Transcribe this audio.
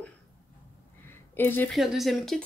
Et j'ai pris un deuxième kit.